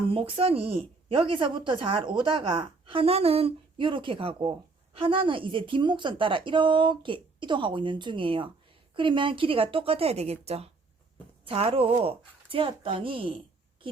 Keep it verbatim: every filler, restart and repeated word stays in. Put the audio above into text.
앞목선이 여기서부터 잘 오다가 하나는 이렇게 가고 하나는 이제 뒷목선 따라 이렇게 이동하고 있는 중이에요. 그러면 길이가 똑같아야 되겠죠. 자로 재었더니.